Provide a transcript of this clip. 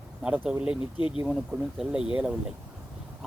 நடத்தவில்லை, நித்திய ஜீவனுக்குள்ளும் செல்ல இயலவில்லை.